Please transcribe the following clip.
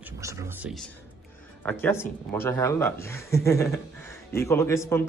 Deixa eu mostrar pra vocês. Aqui é assim, eu mostro a realidade. E coloquei esse pano.